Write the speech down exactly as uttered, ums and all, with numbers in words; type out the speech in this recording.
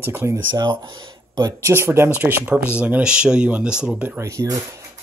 To clean this out. But just for demonstration purposes, I'm gonna show you on this little bit right here.